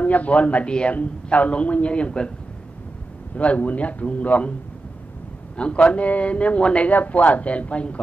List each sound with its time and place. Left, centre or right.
0.0 s a man's voice: left
3.3 s a man's voice: left
5.6 s a man's voice: left